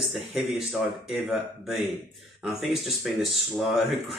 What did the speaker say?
It's the heaviest I've ever been. And I think it's just been this slow,